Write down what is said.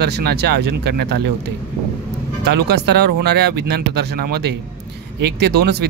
प्रदर्शनाचे आयोजन करण्यात आले होते. तालुका स्तरावर होणाऱ्या विज्ञान प्रदर्शनामध्ये 1 ते 2च.